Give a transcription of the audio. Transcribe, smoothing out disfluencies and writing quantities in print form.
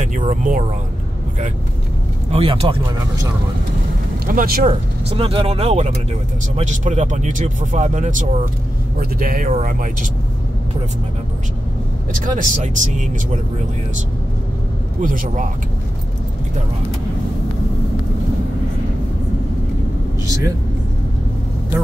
You were a moron, okay? Oh yeah, I'm talking to my members, never mind. I'm not sure. Sometimes I don't know what I'm going to do with this. I might just put it up on YouTube for 5 minutes or the day, or I might just put it for my members. It's kind of sightseeing is what it really is. Ooh, there's a rock. Look at that rock. Did you see it? There